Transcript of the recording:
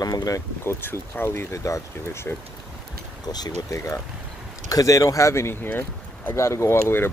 I'm gonna go to probably the Dodge dealership, go see what they got. Because they don't have any here. I gotta go all the way to